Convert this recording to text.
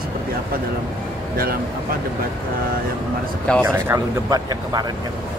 Seperti apa dalam apa debat yang kemarin? Ya, kalau debat yang kemarin yang